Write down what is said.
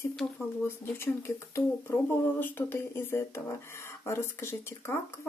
Типов волос. Девчонки, кто пробовал что-то из этого, расскажите, как вам.